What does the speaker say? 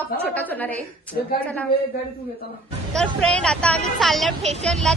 छोटाच होणार आहे. चला. तर फ्रेंड, आता आम्ही चाललो स्टेशनला.